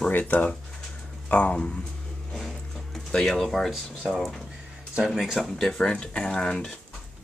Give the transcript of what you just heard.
The yellow parts, so decided to make something different, and